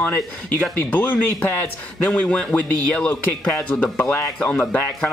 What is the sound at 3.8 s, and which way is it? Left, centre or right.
Speech, left.